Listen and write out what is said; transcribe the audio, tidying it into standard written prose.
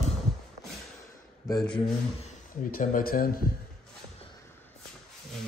Bedroom, maybe 10 by 10. And